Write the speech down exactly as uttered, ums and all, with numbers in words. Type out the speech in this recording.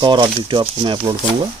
और ऑब्जेक्टिव आपको मैं अपलोड करूँगा।